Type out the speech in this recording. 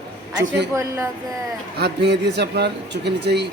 এসে বললো যে হাত ভেঙে দিয়েছে আপনার, চোখের নিচেই।